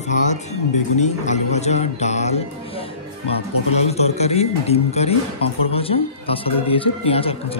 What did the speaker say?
ভাত, বেগুনি, আলু ভাজা, ডাল, পটল আলু তরকারি, ডিম কারি, পাঁপড় ভাজা, তার সাথে দিয়েছে পেঁয়াজ আর কাঁচা।